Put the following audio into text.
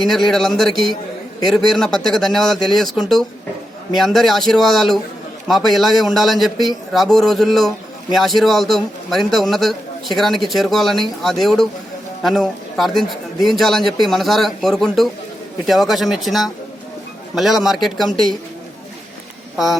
Senior లీడర్లందరికీ పేరు పేరున ప్రత్యేక ధన్యవాదాలు తెలియజేసుకుంటూ, మీ అందరి ఆశీర్వాదాలు మాపై ఇలాగే ఉండాలని చెప్పి, రాబో రోజుల్లో మీ ఆశీర్వాదాలతో మరింత ఉన్నత శిఖరానికి చేరుకోవాలని ఆ దేవుడు నన్ను దీవించాలని చెప్పి మనసారా కోరుకుంటూ, ఇట్టి అవకాశం ఇచ్చిన మల్యాల మార్కెట్ కమిటీ.